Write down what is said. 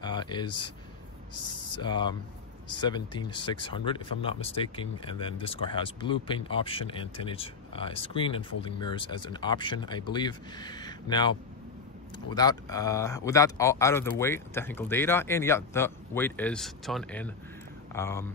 is 17,600, if I'm not mistaken. And then this car has blue paint option and 10-inch screen and folding mirrors as an option, I believe. Now, without all out of the way, technical data, and yeah, the weight is ton and